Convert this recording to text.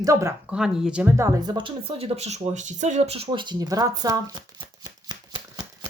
Dobra, kochani, jedziemy dalej. Zobaczymy, co idzie do przyszłości. Co idzie do przyszłości, nie wraca.